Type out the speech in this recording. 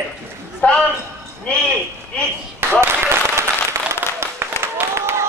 3、2、1。